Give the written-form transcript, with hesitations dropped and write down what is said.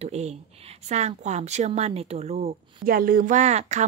ตัวเอง สร้างความเชื่อมั่นในตัวลูก อย่าลืมว่าคำ